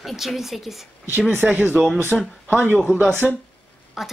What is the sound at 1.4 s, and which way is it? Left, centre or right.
Speech, right.